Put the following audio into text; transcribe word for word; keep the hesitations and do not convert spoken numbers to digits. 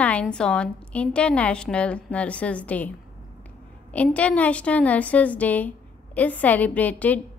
Lines on International Nurses Day. International Nurses Day is celebrated.